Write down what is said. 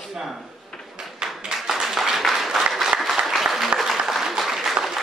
Sana.